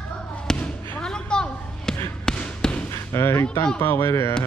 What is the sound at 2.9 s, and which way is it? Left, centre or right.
Speech, left.